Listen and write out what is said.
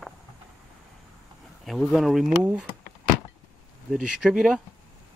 And we're going to remove the distributor.